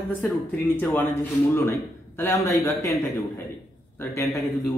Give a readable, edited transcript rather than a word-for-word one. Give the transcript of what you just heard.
থাকতেছে root three, নিচের ওয়ানের যেহেতু মূল্য নাই, তাহলে আমরা এইবার টেনটাকে উঠাই দিই। তাহলে টেনটাকে যদি